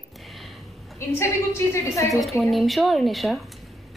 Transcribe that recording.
इनसे भी कुछ चीजें decide Just one name, sure, Nisha.